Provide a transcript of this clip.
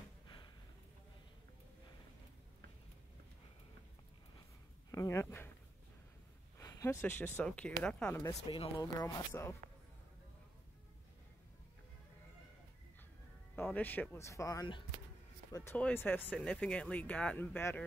Yep. This is just so cute. I kind of miss being a little girl myself. Oh, this shit was fun. But toys have significantly gotten better.